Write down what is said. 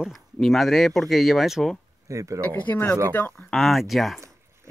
Mi madre, porque lleva eso. Sí, pero Es que si me lo quito. Ah, ya.